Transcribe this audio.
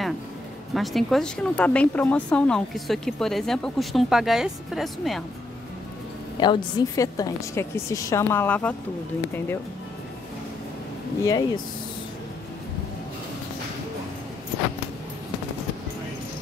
Mas tem coisas que não tá bem em promoção não. Que isso aqui, por exemplo, eu costumo pagar esse preço mesmo. É o desinfetante, que aqui se chama Lava Tudo, entendeu? E é isso.